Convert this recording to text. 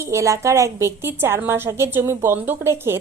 এলাকার এক ব্যক্তি 4 মাস আগে জমি বন্ধক রেখে।